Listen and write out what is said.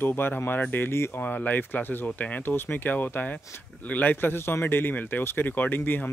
दो बार हमारा daily live classes होते हैं। तो उसमें क्या होता है, लाइव क्लासेस तो हमें डेली मिलते हैं, उसके रिकॉर्डिंग भी हम।